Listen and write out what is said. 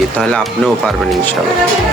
তাহলে আপনিও পারবেন ইনশাল্লাহ।